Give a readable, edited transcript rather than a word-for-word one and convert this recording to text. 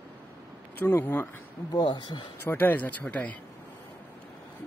चुनो हुआ। बस। छोटा है सर, छोटा है।